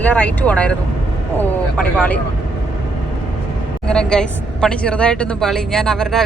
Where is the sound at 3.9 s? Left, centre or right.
Centre.